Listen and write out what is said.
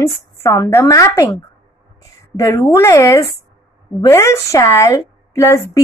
From the mapping. The rule is will, shall plus be.